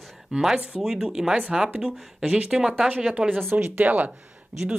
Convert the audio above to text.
mais fluido e mais rápido. A gente tem uma taxa de atualização de tela de